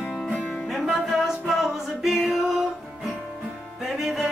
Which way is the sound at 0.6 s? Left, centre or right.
Centre.